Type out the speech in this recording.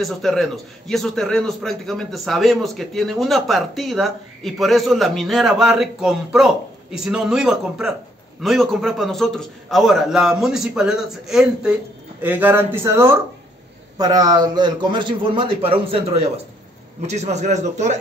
Esos terrenos. Y esos terrenos prácticamente sabemos que tienen una partida y por eso la minera Barrick compró. Y si no, no iba a comprar. No iba a comprar para nosotros. Ahora, la municipalidad es ente garantizador para el comercio informal y para un centro de abasto. Muchísimas gracias, doctora.